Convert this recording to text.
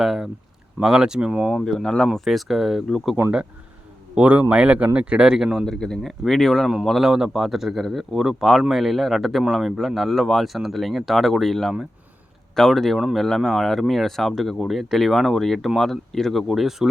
மகாலட்சுமி முகம், நல்ல ஃபேஸ் லுக்கு கொண்ட ஒரு மயிலக்கன்று, கிடாரி கன்று வந்திருக்குதுங்க. வீடியோவில் நம்ம முதலாவதாக பார்த்துட்டு இருக்கிறது ஒரு பால் மயிலையில் ரட்டத்தை அமைப்பில் நல்ல வால் சன்னத்துலைங்க, தாடக்குடி இல்லாமல் தவிடு தீவனம் எல்லாமே அருமையாக சாப்பிட்டுக்கக்கூடிய தெளிவான ஒரு 8 மாதம் இருக்கக்கூடிய சுழி.